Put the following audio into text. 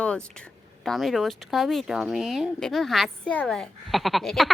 Roast, টমি roast খাবি? টমি দেখুন হাসছে আবার। দেখে।